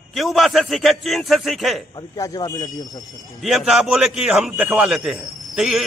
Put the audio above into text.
Cuba से सीखे, चीन से सीखे। अभी क्या जवाब मिला डीएम साहब से? डीएम साहब बोले कि हम दिखवा लेते हैं। तो ये।